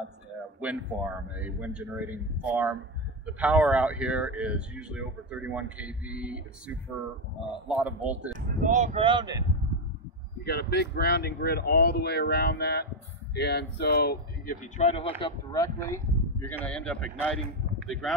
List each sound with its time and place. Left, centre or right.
0.6 s a man's voice: centre
7.6 s a man's voice: centre
8.3 s speech: right
10.4 s speech: left; by 17.4 s centre